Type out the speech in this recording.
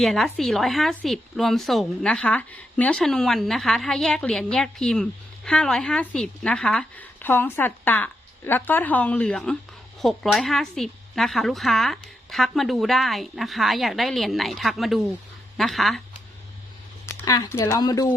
เหรียญละ 450 รวมส่งนะคะ เนื้อชนวนนะคะ ถ้าแยกเหรียญแยกพิมพ์ 550 นะคะ ทองสัตตะแล้วก็ทองเหลือง 650 นะคะ ลูกค้าทักมาดูได้นะคะ อยากได้เหรียญไหนทักมาดูนะคะ อ่ะเดี๋ยวเรามาดู